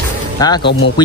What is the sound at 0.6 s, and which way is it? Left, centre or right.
Speech, left.